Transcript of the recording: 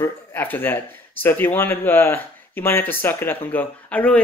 after that. So if you want to, you might have to suck it up and go, I really